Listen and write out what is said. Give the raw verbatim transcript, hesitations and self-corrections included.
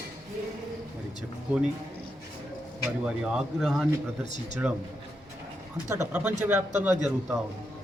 మరి చెప్పుకొని వారి వారి ఆగ్రహాన్ని ప్రదర్శించడం అంతటా ప్రపంచవ్యాప్తంగా జరుగుతూ ఉంది.